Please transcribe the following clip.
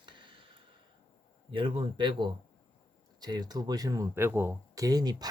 여러분 빼고, 제 유튜브 보시는 분 빼고 개인이.